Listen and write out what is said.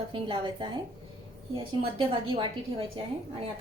Stuffing लावायचं आहे. ही अशी मध्यभागी वाटी ठेवायची आहे आणि आता.